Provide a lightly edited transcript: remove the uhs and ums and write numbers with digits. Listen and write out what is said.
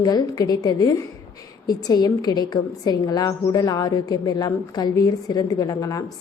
கிடைத்தது நிச்சயம் கிடைக்கும். சரிங்களா? உடல் ஆரோக்கியம் பெறலாம், கல்வியில் சிறந்து விளங்கலாம்.